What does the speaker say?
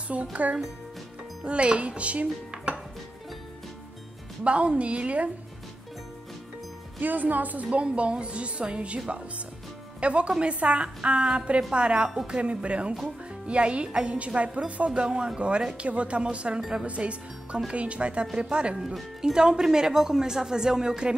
Açúcar, leite, baunilha e os nossos bombons de sonho de valsa. Eu vou começar a preparar o creme branco e aí a gente vai pro fogão agora, que eu vou estar mostrando pra vocês como que a gente vai estar preparando. Então, primeiro eu vou começar a fazer o meu creme.